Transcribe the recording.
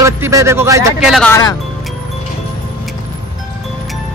बत्ती पे देखो गाइस धक्के लगा रहा है।